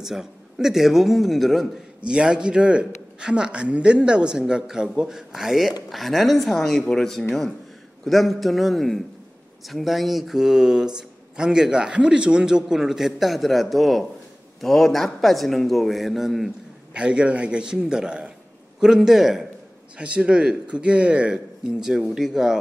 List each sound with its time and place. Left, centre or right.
0.0 s a man's voice: centre
2.0 s a man's voice: centre
16.9 s a man's voice: centre
20.0 s a man's voice: centre